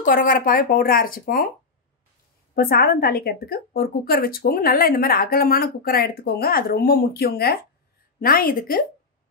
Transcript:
கொரகொரப்பாகவே பவுடராக அரைச்சிப்போம். இப்போ சாதம் தாளிக்கிறதுக்கு ஒரு குக்கர் வச்சுக்கோங்க. நல்லா இந்த மாதிரி அகலமான குக்கராக எடுத்துக்கோங்க, அது ரொம்ப முக்கியங்க. நான் இதுக்கு